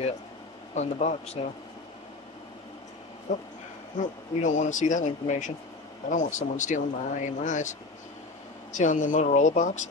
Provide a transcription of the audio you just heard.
On the box now. Oh, no, you don't want to see that information. I don't want someone stealing my IMEIs. See on the Motorola box?